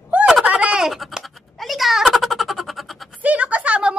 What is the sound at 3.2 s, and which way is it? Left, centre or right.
Speech, centre.